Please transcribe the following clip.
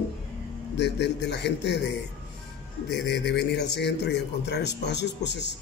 De la gente de venir al centro y encontrar espacios, pues es.